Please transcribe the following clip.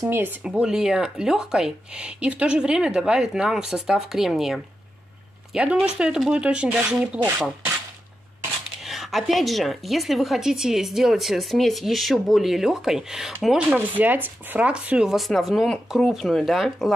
Смесь более легкой и в то же время добавить нам в состав кремния. Я думаю, что это будет очень даже неплохо. Опять же, если вы хотите сделать смесь еще более легкой, можно взять фракцию в основном крупную, да,